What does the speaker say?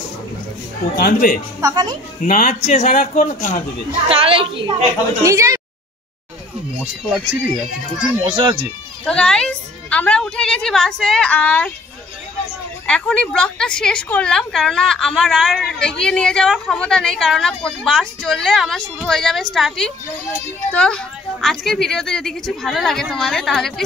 ও কাঁদবে, নাচছে সারাক্ষণ, কাঁদবে। তাহলে কি নিজের মশা লাগছে রে, প্রচুর মশা আছে। তো গাইস আমরা উঠে গেছি বাসে, আর এখনই ব্লগটা শেষ করলাম, কেননা আমার আর এগিয়ে নিয়ে যাওয়ার ক্ষমতা নেই, কেননা বাস চললে আমার শুরু হয়ে যাবে স্টার্টিং। তো আজকের ভিডিওতে যদি কিছু ভালো লাগে তোমাদের তাহলে প্লিজ।